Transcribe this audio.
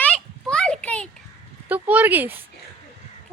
तू पोरगीस.